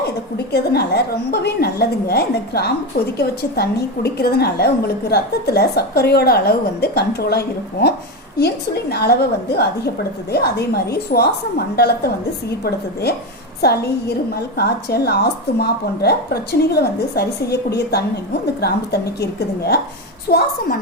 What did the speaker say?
இதை குடிக்கிறதுனால ரொம்பவே நல்லதுங்க. இந்த கிராம்பு கொதிக்க வச்ச தண்ணி குடிக்கிறதுனால உங்களுக்கு ரத்தத்தில் சர்க்கரையோட அளவு வந்து கண்ட்ரோலாக இருக்கும். இன்சுலின் அளவை வந்து அதிகப்படுத்துது. அதே மாதிரி சுவாச மண்டலத்தை வந்து சீர்படுத்துது. சளி, இருமல், காய்ச்சல், ஆஸ்துமா போன்ற பிரச்சனைகளை வந்து சரி செய்யக்கூடிய தன்மையும் இந்த கிராம்பு தண்ணிக்கு இருக்குதுங்க. சுவாச